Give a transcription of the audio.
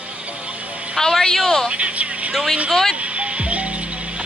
How are you? Doing good?